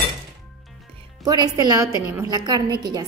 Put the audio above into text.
Por este lado tenemos la carne que ya